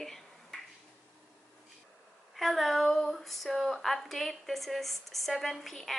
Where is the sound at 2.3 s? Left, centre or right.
Centre.